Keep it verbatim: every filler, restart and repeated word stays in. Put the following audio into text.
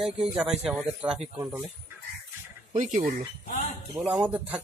কেই জানাইছে আমাদের ট্রাফিক কন্ট্রোলে। উনি কি বললো? বলো আমাদের থাক।